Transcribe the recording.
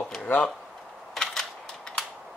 Open it up.